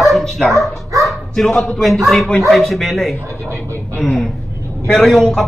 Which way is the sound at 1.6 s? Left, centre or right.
Centre.